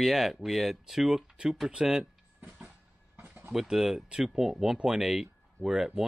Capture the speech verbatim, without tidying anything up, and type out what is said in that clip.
We at we at two two percent with the two point one point eight. We're at one.